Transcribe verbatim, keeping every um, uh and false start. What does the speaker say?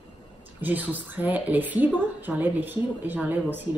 Je soustrais les fibres, j'enlève les fibres et j'enlève aussi